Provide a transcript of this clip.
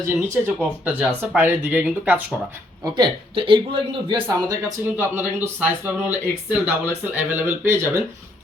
যে নিচে যে কফটা যে আছে, বাইরের দিকে কিন্তু কাজ করা। ওকে, তো এইগুলো কিন্তু ভিউয়ার্স আমাদের কাছে কিন্তু আপনারা কিন্তু সাইজ পাবেন হলে XL, XXL available পেয়ে যাবেন।